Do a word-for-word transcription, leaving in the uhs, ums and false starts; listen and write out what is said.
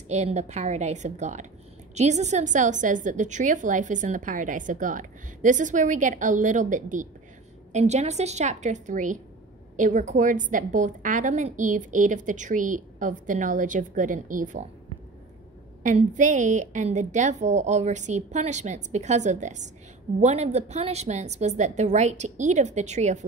In the paradise of God. Jesus himself says that the tree of life is in the paradise of God. This is where we get a little bit deep. In Genesis chapter three, it records that both Adam and Eve ate of the tree of the knowledge of good and evil. And they and the devil all received punishments because of this. One of the punishments was that the right to eat of the tree of